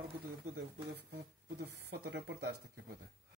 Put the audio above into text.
Буде фоторепортаж такий буде.